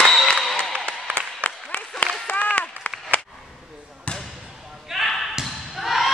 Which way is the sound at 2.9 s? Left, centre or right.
Left.